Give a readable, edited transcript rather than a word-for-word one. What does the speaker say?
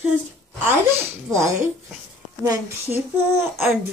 Because I don't like when people are